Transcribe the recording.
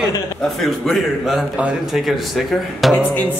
That feels weird, man. I didn't take out a sticker. It's